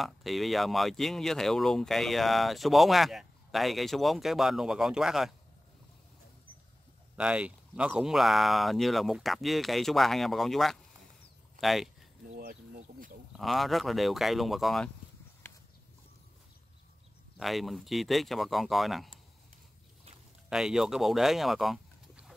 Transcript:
Thì bây giờ mời Chiến giới thiệu luôn cây số 4 ha. Đây cây số 4 kế bên luôn bà con chú bác ơi. Đây nó cũng là như là một cặp với cây số 3 nha bà con chú bác. Đây. Đó, rất là đều cây luôn bà con ơi. Đây mình chi tiết cho bà con coi nè. Đây vô cái bộ đế nha bà con.